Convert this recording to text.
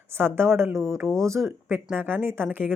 సద్దవడలు రోజు పెట్టినా కానీ తనకి.